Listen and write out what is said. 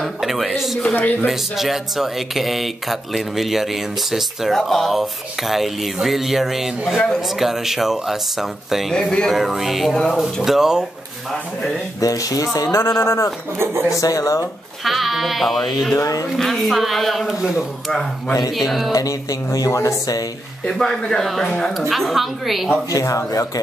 Anyways, Miss Jetso, aka Kathleen Villarin, sister of Kylie Villarin, is gonna show us something very dope. There she is. Say no, no, no, no, no. Say hello. Hi. How are you doing? I'm fine. Anything you wanna say? Eh, bakit naghanap ka ng ano? I'm hungry. She hungry. Okay.